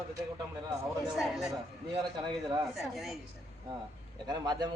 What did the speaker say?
ಜೊತೆಗೆ ಊಟ ಮಾಡಿರಾ? ಅವ್ರ ನೀವೆಲ್ಲ ಚೆನ್ನಾಗಿದ್ದೀರಾ? ಹಾಂ, ಯಾಕಂದ್ರೆ ಮಾಧ್ಯಮ.